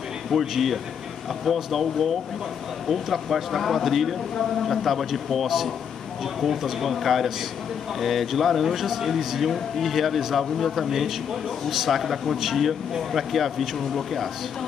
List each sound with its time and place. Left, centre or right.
0.3 s speech: centre